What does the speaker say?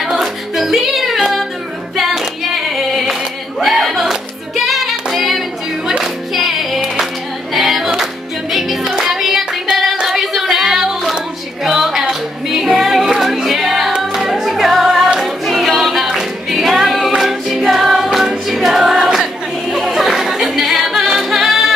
The leader of the rebellion, Neville. So get out there and do what you can, Neville. You make me so happy, I think that I love you so. Neville, won't you go out with me? Yeah. Won't you go out with me? Go out with me. Neville, won't you go out with me? And never.